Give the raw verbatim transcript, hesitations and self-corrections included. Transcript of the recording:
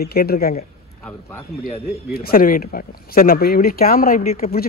கேட்டிருக்காங்க. அவர் பார்க்க முடியாது, வீடு. சரி, வீடு பார்க்கலாம். சரி, நான் போய் இப்படி கேமரா இப்படி பிடிச்சி.